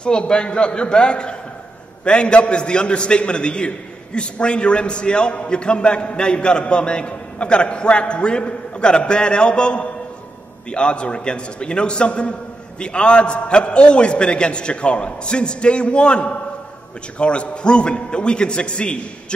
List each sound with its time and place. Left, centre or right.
0.0 s a man's voice: left